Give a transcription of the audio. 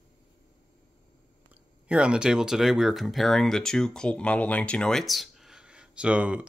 Here on the table today, we are comparing the two Colt Model 1908s. So